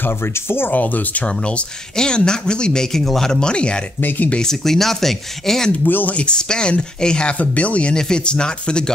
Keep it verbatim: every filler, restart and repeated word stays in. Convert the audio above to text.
Coverage for all those terminals and not really making a lot of money at it, making basically nothing, and will expend a half a billion if it's not for the